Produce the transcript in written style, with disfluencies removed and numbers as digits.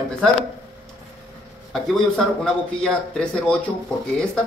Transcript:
Empezar, aquí voy a usar una boquilla 308 porque esta